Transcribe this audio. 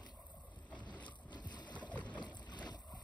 (no speech)